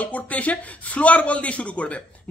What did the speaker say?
করতে এসে স্লোয়ার বল দিয়ে শুরু করবে।